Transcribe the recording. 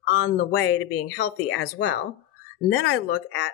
on the way to being healthy as well. And then I look at